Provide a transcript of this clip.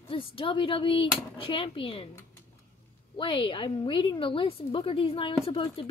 This WWE champion. Wait, I'm reading the list and Booker T's not even supposed to